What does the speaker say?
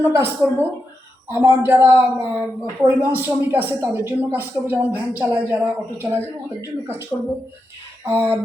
কাজ করব। আমার যারা পরিবহন শ্রমিক আছে তাদের জন্য কাজ করবো, যেমন ভ্যান চালায় যারা, অটো চালায় যারা, ওদের জন্য কাজ করব।